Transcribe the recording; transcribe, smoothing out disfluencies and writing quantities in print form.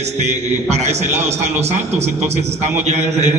Para ese lado están los altos, entonces estamos ya.